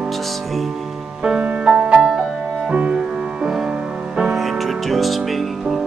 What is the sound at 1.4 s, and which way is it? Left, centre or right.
Music, right.